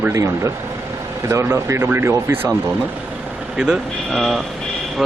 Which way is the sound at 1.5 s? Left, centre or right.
Right.